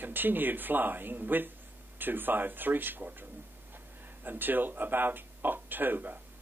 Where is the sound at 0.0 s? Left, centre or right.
Right.